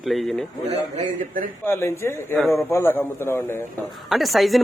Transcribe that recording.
ఇవి రూపాయల నుంచి 20 రూపాయల దాకా అమ్ముతున్నామండి. అంటే సైజుని.